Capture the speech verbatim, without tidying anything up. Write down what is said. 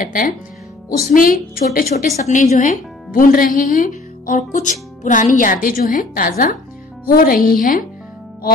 रहता है, उसमें छोटे छोटे सपने जो हैं बुन रहे हैं और कुछ पुरानी यादें जो हैं ताज़ा हो रही हैं।